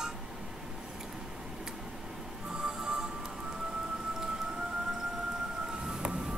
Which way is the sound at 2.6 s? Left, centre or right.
Centre.